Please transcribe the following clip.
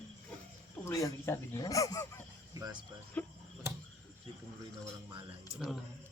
Tuloy ang sabi niyo. Bas, bas. Si Pungloy na walang malay.